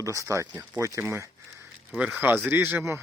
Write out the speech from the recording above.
Достатньо. Потім ми верха зріжемо.